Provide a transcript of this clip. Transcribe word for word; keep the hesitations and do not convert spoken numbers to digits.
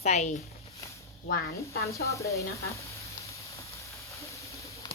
ใส่ หวานตามชอบเลยนะคะ